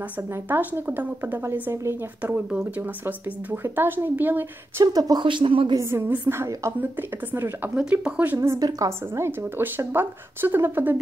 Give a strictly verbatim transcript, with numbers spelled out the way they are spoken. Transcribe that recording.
Нас одноэтажный, куда мы подавали заявление, второй был, где у нас роспись двухэтажный, белый, чем-то похож на магазин, не знаю, а внутри, это снаружи, а внутри похоже на сберкассу, знаете, вот Ощадбанк, что-то наподобие.